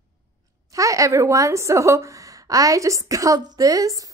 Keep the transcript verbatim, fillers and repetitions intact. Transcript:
Hi everyone, so I just got this.